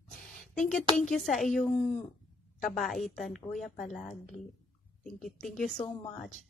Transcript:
Thank you, thank you sa iyong kabaitan, kuya, palagi. Thank you, thank you so much.